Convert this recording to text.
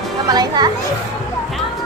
ทำอะไรคะ